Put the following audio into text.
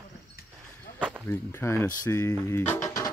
You can kind of see.